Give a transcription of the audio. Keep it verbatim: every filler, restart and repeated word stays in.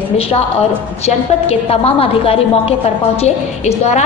मिश्रा और जनपद के तमाम अधिकारी मौके पर पहुंचे। इस दौरान।